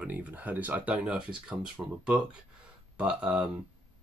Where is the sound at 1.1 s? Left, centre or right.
Centre.